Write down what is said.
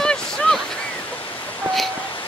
Chaud.